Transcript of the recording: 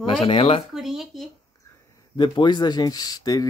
Na janela. Escurinho aqui. Depois da gente ter